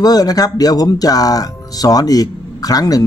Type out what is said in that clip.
เวอร์นะครับ เดี๋ยวผมจะสอนอีกครั้งหนึ่ง